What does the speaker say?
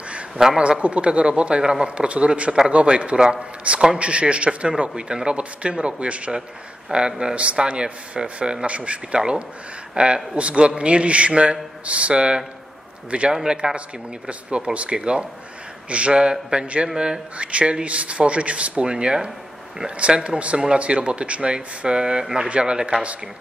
W ramach zakupu tego robota i w ramach procedury przetargowej, która skończy się jeszcze w tym roku i ten robot w tym roku jeszcze stanie w naszym szpitalu, uzgodniliśmy z Wydziałem Lekarskim Uniwersytetu Opolskiego, że będziemy chcieli stworzyć wspólnie Centrum Symulacji Robotycznej na Wydziale Lekarskim.